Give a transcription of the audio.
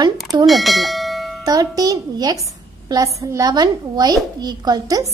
1 2ன்னு எடுத்துக்கலாம். 13x plus 11y equal to.